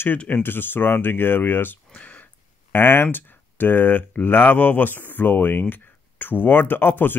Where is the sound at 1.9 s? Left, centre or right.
Left.